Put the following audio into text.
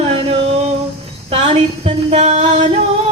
ತಾನಿ ತಂದಾನೋ.